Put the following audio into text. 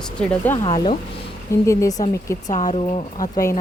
First ಇಡೋದು ಹಾಲು. ಹಿಂದಿನ ದಿವಸ ಮಿಕ್ಕಿದ ಸಾರು ಅಥವಾ.